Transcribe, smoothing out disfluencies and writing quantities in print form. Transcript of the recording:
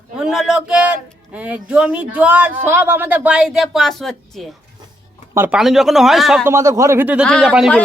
অন্য লোকের জমি জল সব আমাদের বাড়িতে পাস হচ্ছে। মানে পানি যখন হয় সব তোমাদের ঘরের ভিতরে চলে যায় পানিগুলো।